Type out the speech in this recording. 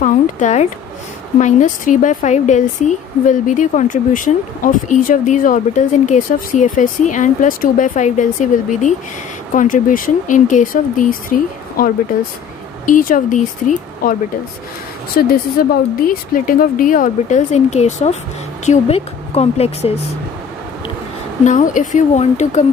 Found that minus 3 by 5 del C will be the contribution of each of these orbitals in case of CFSE, and plus 2 by 5 del C will be the contribution in case of these three orbitals, each of these three orbitals. So this is about the splitting of d orbitals in case of cubic complexes. Now if you want to